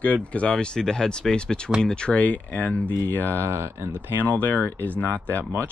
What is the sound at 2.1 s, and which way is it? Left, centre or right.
Speech, left.